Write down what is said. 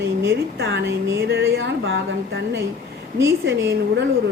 நெறித்தானை நேரழையால் பாகம் தன்னை நீசனேன் உடலுரு.